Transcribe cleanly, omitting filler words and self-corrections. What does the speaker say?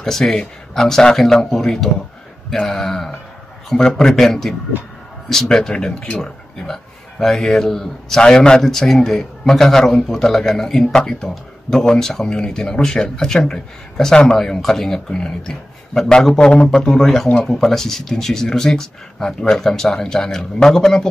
Kasi ang sa akin lang po rito, kumbaga preventive is better than cure, di ba? Dahil sa ayaw natin sa hindi, magkakaroon po talaga ng impact ito doon sa community ng Rochelle at syempre, kasama yung Kalingap community. But bago po ako magpatuloy, ako nga po pala si Tinshi06 at welcome sa akin channel. Kung bago pa lang po